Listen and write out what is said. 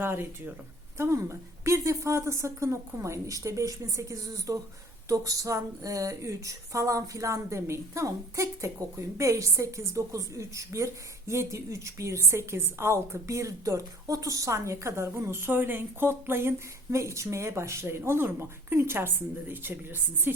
Ediyorum. Tamam mı? Bir defada sakın okumayın. İşte 5893 falan filan demeyin. Tamam mı? Tek tek okuyun. 5, 8, 9, 3, 1, 7, 3, 1, 8, 6, 1, 4. 30 saniye kadar bunu söyleyin, kodlayın ve içmeye başlayın. Olur mu? Gün içerisinde de içebilirsiniz. Hiç